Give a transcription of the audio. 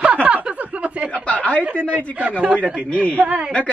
すいません。やっぱ会えてない時間が多いだけに、仲